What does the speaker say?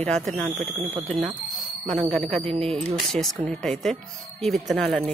రాత్రి నానపెట్టుకుని పొద్దున్న మనం కనుక దీన్ని యూస్ చేసుకున్నట్టయితే ఈ విత్తనాలన్నీ.